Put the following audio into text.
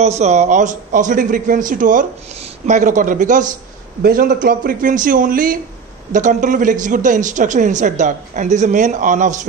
Oscillating frequency to our microcontroller, because based on the clock frequency only the controller will execute the instruction inside that, and this is the main on off switch.